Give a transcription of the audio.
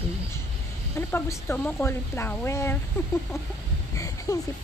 Ano pa gusto mo? Cauliflower. Si